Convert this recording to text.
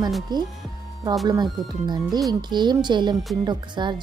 మనకి ప్రాబ్లం అయిపోతుందండి. ఇంకేం చేయలేం, పిండి ఒక్కసారి.